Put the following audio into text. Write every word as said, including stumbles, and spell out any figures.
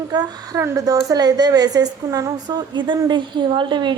ఇంకా రెండు దోశలు అయితే వేసేసుకున్నాను. సో ఇదండి ఇవాళ వీడియో.